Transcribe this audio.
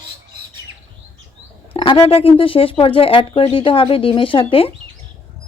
আটাটা কিন্তু শেষ পর্যায়ে অ্যাড করে দিতে হবে ডিমের সাথে।